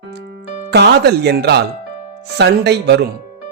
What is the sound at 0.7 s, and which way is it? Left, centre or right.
Speech, right.